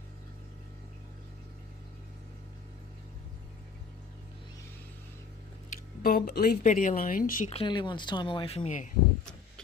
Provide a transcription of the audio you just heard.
Bob, leave Betty alone. She clearly wants time away from you.